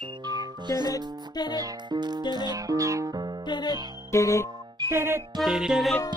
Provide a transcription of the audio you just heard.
Did it, did it, did it, did it, did it, did it, did it.